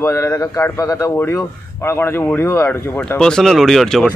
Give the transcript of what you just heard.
जाल्यार ताका काडपाक आतां होडयो कोणा कोणाच्यो होडयो हाडच्यो पडटा, पर्सनल होडयो हाडच्यो पडटा.